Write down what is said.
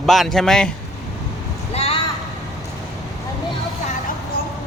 บ้านใช่ไหม ละ มันไม่เอาสารเอาของ